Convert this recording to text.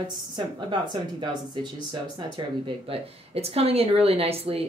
It's about 17,000 stitches, so it's not terribly big, but it's coming in really nicely.